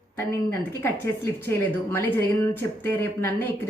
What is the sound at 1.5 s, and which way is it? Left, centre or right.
Speech, centre.